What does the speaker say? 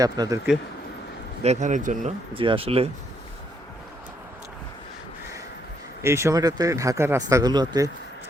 আপনাদেরকে দেখানোর জন্য যে আসলে এই সময়টাতে ঢাকার রাস্তাগুলোতে।